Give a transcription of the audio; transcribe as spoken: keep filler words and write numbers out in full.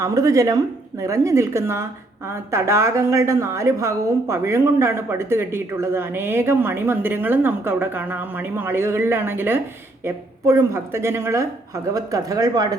അമൃതജലം നിറഞ്ഞു നിൽക്കുന്ന ആ തടാകങ്ങളുടെ നാല് ഭാഗവും പവിഴം കൊണ്ടാണ് പടുത്തു കെട്ടിയിട്ടുള്ളത്. അനേകം മണിമന്ദിരങ്ങളും നമുക്കവിടെ കാണാം. മണിമാളികകളിലാണെങ്കിൽ എപ്പോഴും ഭക്തജനങ്ങൾ ഭഗവത് കഥകൾ പാടുന്ന.